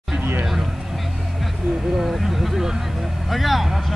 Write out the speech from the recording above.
Dietro. Sì, però così. Raga!